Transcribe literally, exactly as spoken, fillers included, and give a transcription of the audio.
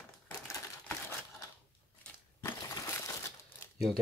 You'll